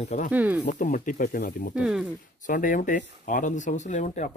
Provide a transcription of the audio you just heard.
కదా, మొత్తం మట్టి పైపోయినది మొత్తం. సో అంటే ఏమంటే 600 సంవత్సరాలు ఏమంటే.